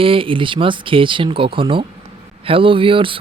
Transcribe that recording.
ইলিশ মাছ খেয়েছেন কখনো? Hello viewers,